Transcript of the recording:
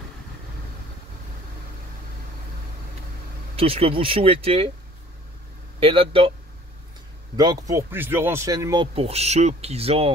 Tout ce que vous souhaitez est là-dedans. Donc pour plus de renseignements, pour ceux qui ont